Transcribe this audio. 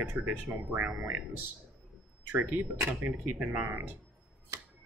A traditional brown lens. Tricky, but something to keep in mind.